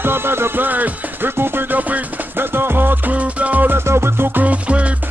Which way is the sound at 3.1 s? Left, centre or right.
Right.